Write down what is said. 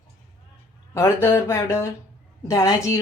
હળદર પાવડર, ધાણા જીરું.